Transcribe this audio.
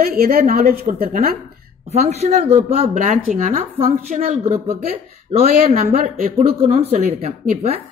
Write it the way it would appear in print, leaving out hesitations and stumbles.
எதை knowledge கொடுத்துருக்கேன்னா, functional group of branching ஆனால் functional குரூப்புக்கு லோயர் நம்பர் கொடுக்கணும்னு சொல்லியிருக்கேன். இப்போ.